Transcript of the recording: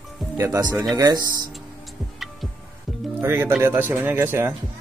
Lihat hasilnya guys. Oke, kita lihat hasilnya guys ya.